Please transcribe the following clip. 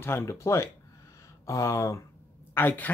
Time to play. I